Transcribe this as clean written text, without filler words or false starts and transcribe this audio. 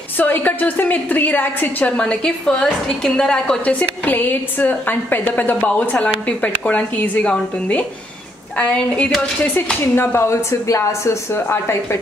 So ఇక్కడ చూస్తే మీకు 3 ర్యాక్స్ ఇచ్చారు మనకి. ఫస్ట్ ఈ కింద ర్యాక్ వచ్చేసి ప్లేట్స్ అండ్ పెద్ద పెద్ద బౌల్స్ అలాంటివి పెట్టుకోవడానికి ఈజీగా ఉంటుంది. అండ్ ఇది వచ్చేసి చిన్న బౌల్స్, గ్లాసెస్ ఆ టైప్.